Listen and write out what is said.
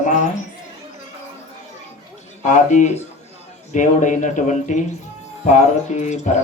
Adi దేవుడైనటువంటి Parvati.